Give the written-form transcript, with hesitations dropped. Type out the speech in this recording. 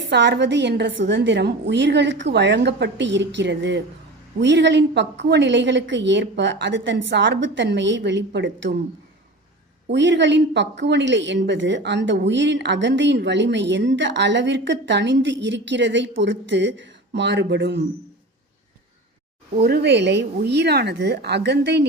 சார்வது என்ற சுதந்திரம் உயிர்களுக்கு வழங்கப்பட்டு இருக்கிறது. உயிர்களின் பக்குவ நிலைகளுக்கு ஏற்ப அது தன் சார்புத் தன்மையை வெளிப்படுத்தும். உயிர்களின் பக்குவநிலை என்பது அந்த உயிரின் அகந்தையின் வலிமை எந்த அளவிற்குத் தணிந்து இருக்கிறதைப் பொறுத்து மாறுபடும். ஒருவேளை உயிரானது அகந்தை.